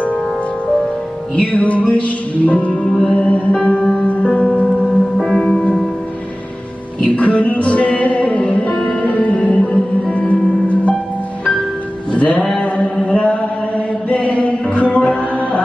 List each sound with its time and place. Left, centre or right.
1.3 s music: left
2.7 s music: centre
3.0 s music: left
5.1 s music: centre
5.5 s music: left
7.2 s music: left
9.0 s music: left
12.2 s music: left
12.5 s mantra: left
12.9 s chant: left